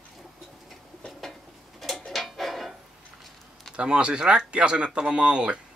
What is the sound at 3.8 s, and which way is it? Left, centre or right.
Speech, right.